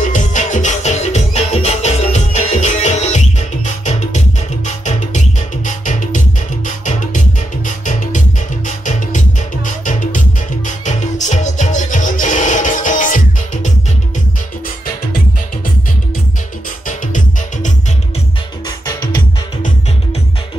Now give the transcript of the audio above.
(no speech)